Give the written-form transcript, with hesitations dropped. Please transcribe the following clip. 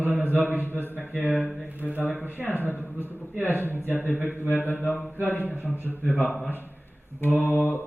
Możemy zrobić, to jest takie jakby dalekosiężne, to po prostu popierać inicjatywy, które będą chronić naszą prywatność, bo